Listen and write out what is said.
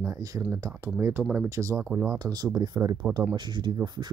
23. Umeitwa mwanamichezo wako Lwatan Super Reporter wa Mashushi TV Official.